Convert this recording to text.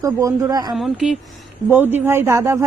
বন্ধুরা, এমনকি বৌদি ভাই, দাদা ভাই।